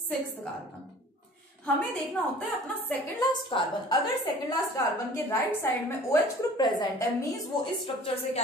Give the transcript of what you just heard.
Sixth carbon. हमें देखना होता है अपना second last carbon. अगर second last carbon के राइट साइड में OH ग्रुप प्रेजेंट है, मींस वो इस स्ट्रक्चर से क्या